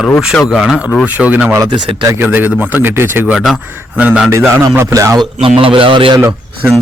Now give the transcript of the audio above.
Root ഷോക്കാണ്. Root ഷോക്കിനെ വളർത്തി സെറ്റാക്കി എടുത്തേക്ക് ഇത് മൊത്തം കെട്ടി വെച്ചേക്കും കേട്ടോ. അന്നേരം താണ്ട് ഇതാണ് നമ്മളെ പ്ലാവ്. നമ്മളെ പ്ലാവ് അറിയാമല്ലോ,